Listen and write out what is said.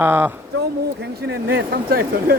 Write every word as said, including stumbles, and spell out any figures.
아, 점 오 갱신했네, 삼 자에서는.